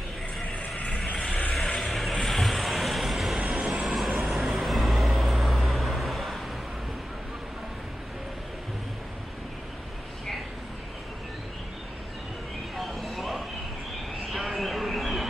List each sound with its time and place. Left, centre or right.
0.7 s vehicle: left
1.5 s vehicle: centre
1.8 s vehicle: centre
3.3 s vehicle: centre
3.6 s vehicle: centre
12.7 s vehicle: centre
14.3 s a sound: centre